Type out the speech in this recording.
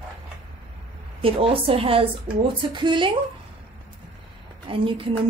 It also has water cooling, and you can